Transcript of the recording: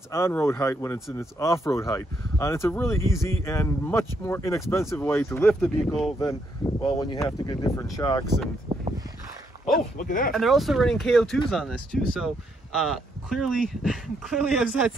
On-road height when it's in its off-road height. And it's a really easy and much more inexpensive way to lift a vehicle than, well, when you have to get different shocks and, oh, look at that. And they're also running KO2s on this too, so clearly I've had